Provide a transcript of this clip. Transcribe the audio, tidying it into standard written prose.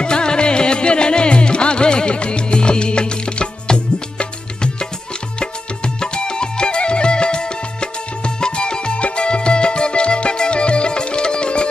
तारे बिरणे आवे हिचकी।